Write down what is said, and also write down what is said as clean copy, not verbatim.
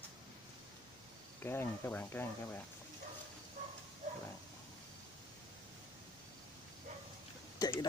Cá ăn các bạn, cá ăn các bạn. Các bạn. Chạy.